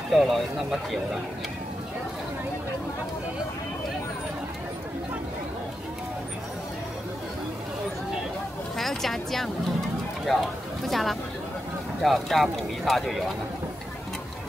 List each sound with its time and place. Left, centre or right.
0.1 s speech: centre
8.7 s a sound: centre
10.2 s speech: centre